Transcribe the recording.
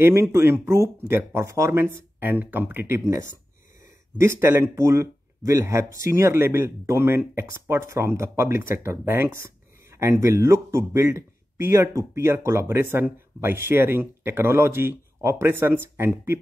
Aiming to improve their performance and competitiveness. This talent pool will have senior level domain experts from the public sector banks and will look to build peer-to-peer collaboration by sharing technology, operations and people.